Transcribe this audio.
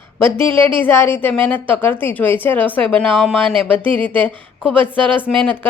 બધી લેડીઝ આ રીતે મહેનત તો કરતી જ હોય છે રસોઈ બનાવવામાં અને બધી રીતે ખૂબ જ સરસ મહેનત.